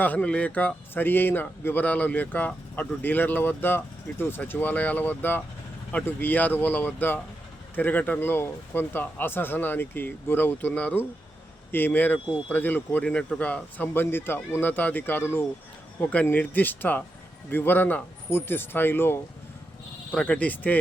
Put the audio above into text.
అవగాహన లేక, సరి అయిన వివరాలు లేక అటు డీలర్ల వద్ద, ఇటు సచివాలయాల వద్ద, అటు విఆర్ఓల వద్ద తిరగటంలో కొంత అసహనానికి గురవుతున్నారు. ఈ మేరకు ప్రజలు కోరినట్టుగా సంబంధిత ఉన్నతాధికారులు ఒక నిర్దిష్ట వివరణ పూర్తి స్థాయిలో ప్రకటిస్తే.